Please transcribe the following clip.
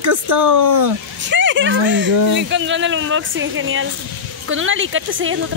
Acá estaba. Oh my God. Le encontró en el unboxing, genial. Con un alicate sellas la otra.